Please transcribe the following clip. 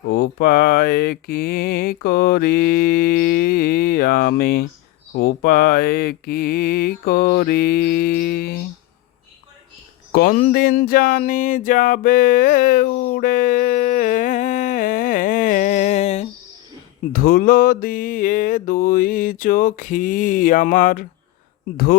উপায় কি করি আমি, উপায় কি করি? কোন দিন জানি যাবে উড়ে, ধুলো দিয়ে দুই চোখি আমার।